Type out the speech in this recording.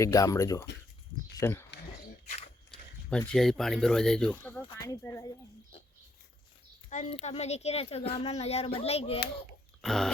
ગામડે જો છે ને, મરજી પાણી ભરવા જાય જો. પપ્પા પાણી ભરવા જાય અને તમે દેખી રહ્યા છો, ગામમાં નજારો બદલાઈ ગયો. હા.